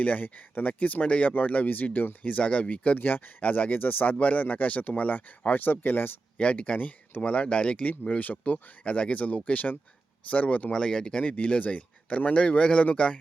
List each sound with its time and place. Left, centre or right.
0.0 s speech: left
6.4 s speech: left
8.2 s speech: left
8.8 s speech: left
10.7 s speech: centre
11.2 s speech: left